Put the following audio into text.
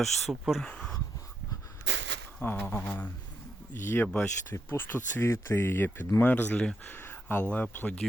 Теж супер. Є, бачите, і пустоцвіти, є підмерзлі, але плодів.